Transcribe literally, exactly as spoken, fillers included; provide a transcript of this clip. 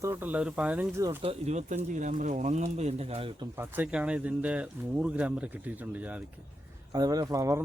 തൊട്ടല്ല, ഒരു പതിനഞ്ച് തൊട്ട് ഇരുപത്തഞ്ച് ഗ്രാം വരെ ഉണങ്ങുമ്പോൾ ഇതിന്റെ കാ കിട്ടും. പച്ചയ്ക്കാണെങ്കിൽ ഇതിന്റെ നൂറ് ഗ്രാം വരെ കിട്ടിയിട്ടുണ്ട് ജാതിക്ക്. അതേപോലെ ഫ്ലവർ.